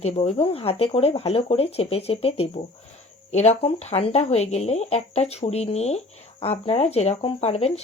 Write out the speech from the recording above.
দেব এবং হাতে করে ভালো করে চেপে চেপে দেব। এরকম ঠান্ডা হয়ে গেলে একটা ছুরি নিয়ে আপনারা যেরকম পারবেন।